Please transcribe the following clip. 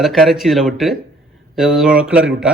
அதை கரைச்சி இதில் விட்டு கிளறி விட்டா.